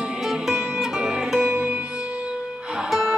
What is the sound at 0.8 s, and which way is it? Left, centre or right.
Music, centre.